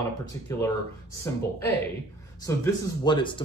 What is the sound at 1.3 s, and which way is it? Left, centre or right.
Speech, centre.